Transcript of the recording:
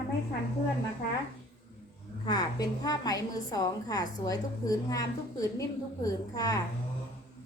ไม่ทันเพื่อนนะคะ ค่ะ เป็นผ้าไหมมือสองค่ะ สวยทุกผืนงามทุกผืนนิ่มทุกผืนค่ะ